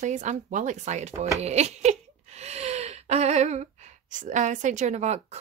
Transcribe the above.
Please, I'm well excited for you. St. Joan of Arc.